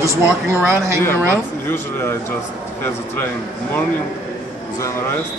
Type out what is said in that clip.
Just walking around, hanging around? Usually I just have the train morning, then rest.